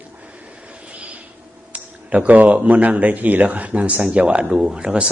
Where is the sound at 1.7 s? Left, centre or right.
Right.